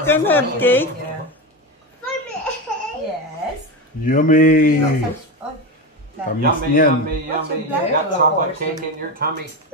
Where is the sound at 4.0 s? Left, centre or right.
Left.